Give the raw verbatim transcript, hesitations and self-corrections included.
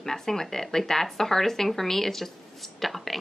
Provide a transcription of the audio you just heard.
Messing with it. Like, that's the hardest thing for me, is just stopping.